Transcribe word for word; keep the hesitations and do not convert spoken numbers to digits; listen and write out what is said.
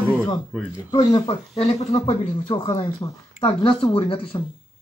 Пройдено. Пройдено. Реальных пацанов побили. Все, хана им. Так, двенадцатый уровень, отлично.